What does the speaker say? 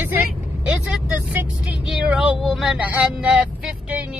Is it the 60-year-old woman and the 15